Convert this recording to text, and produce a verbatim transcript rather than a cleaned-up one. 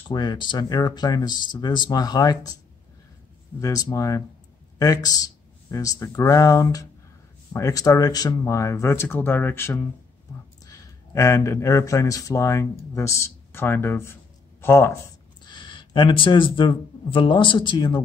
Squared. So an aeroplane is, so there's my height, there's my x, there's the ground, my x direction, my vertical direction, and an aeroplane is flying this kind of path. And it says the velocity in the